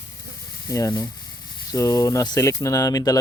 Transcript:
Ayan, oh. So na-select na namin talaga.